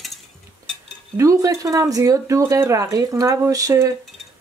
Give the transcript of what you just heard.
دوغتون هم زیاد دوغ رقیق نباشه.